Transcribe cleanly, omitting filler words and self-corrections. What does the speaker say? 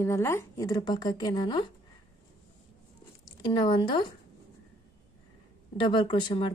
ಇದ್ರ ಪಕ್ಕಕ್ಕೆ ನಾನು ಇನ್ನೂ ಒಂದು ಡಬಲ್ ಕ್ರೋಶೆ.